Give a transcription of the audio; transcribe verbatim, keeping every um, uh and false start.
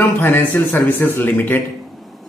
Financial Services Limited.